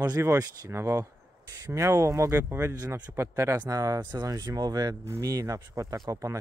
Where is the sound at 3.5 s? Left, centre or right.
Right.